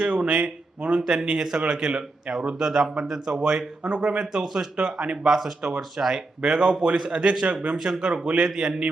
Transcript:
येऊ नये म्हणून त्यांनी हे सगळं केलं. या वृद्ध दाम्पत्यांचं वय अनुक्रमे 64 आणि 62 वर्ष आहे. बेळगाव पोलीस अधीक्षक भीमशंकर गुलेद यांनी